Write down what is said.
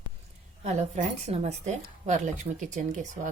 Hello friends, ನಮಸ್ತೆ. ವರಲಕ್ಷ್ಮಿ ಕಿಚನ್ಗೆ ಸ್ವಾಗತ.